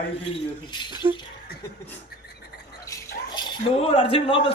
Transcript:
నువ్వు నరసింహ లోపల.